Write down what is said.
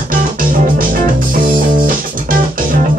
(no speech)